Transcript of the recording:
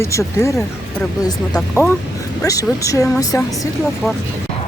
4 приблизно так. О, пришвидшуємося, світлофор.